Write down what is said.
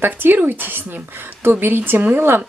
Контактируете с ним, то берите мыло.